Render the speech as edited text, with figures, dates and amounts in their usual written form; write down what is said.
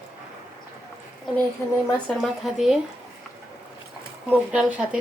আমি এখানে মাছের মাথা দিয়ে মুগ ডাল সাথে।